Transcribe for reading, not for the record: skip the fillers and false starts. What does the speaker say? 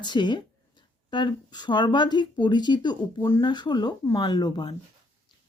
আছে, তার সর্বাধিক পরিচিত উপন্যাস হলো মাল্যবান।